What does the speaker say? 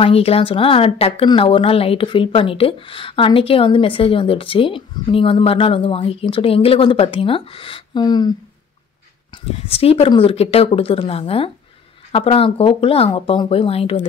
வாங்கிக்கலாம்னு சொன்னால், ஆனால் டக்குன்னு நான் ஒரு நாள் நைட்டு ஃபில் பண்ணிவிட்டு அன்றைக்கே வந்து மெசேஜ் வந்துடுச்சு, நீங்கள் வந்து மறுநாள் வந்து வாங்கிக்கின்னு சொல்லிட்டு. எங்களுக்கு வந்து பார்த்திங்கன்னா ஸ்ரீபெரும்புதூர் கிட்ட கொடுத்துருந்தாங்க. அப்புறம் கோகுல அவங்க அப்பாவும் போய் வாங்கிட்டு வந்து.